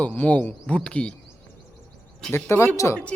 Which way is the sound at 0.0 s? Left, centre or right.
Centre.